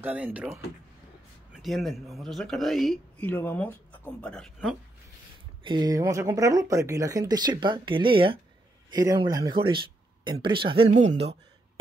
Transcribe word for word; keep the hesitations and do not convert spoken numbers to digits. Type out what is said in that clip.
Acá adentro, ¿me entienden? Lo vamos a sacar de ahí y lo vamos a comparar, ¿no? Eh, vamos a compararlo para que la gente sepa que Lea era una de las mejores empresas del mundo.